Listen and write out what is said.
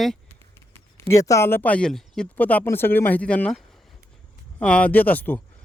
घेता आलं पाहिजे इतपत आपण सगळी माहिती त्यांना देत असतो.